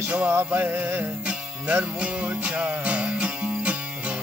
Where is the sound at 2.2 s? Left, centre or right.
Right.